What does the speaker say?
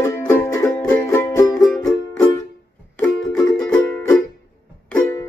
(no speech)